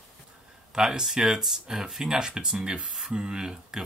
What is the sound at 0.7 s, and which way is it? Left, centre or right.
Speech, centre.